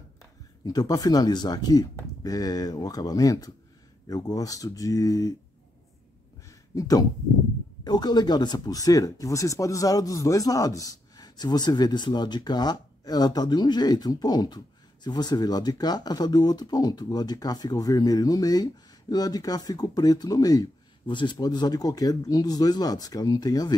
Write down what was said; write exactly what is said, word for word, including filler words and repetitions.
Então, pra finalizar aqui, é, o acabamento, eu gosto de... Então, é o que é o legal dessa pulseira, que vocês podem usar ela dos dois lados. Se você vê desse lado de cá, ela tá de um jeito, um ponto. Se você vê lado de cá, ela tá do outro ponto. O lado de cá fica o vermelho no meio e o lado de cá fica o preto no meio. Vocês podem usar de qualquer um dos dois lados, que ela não tem a ver.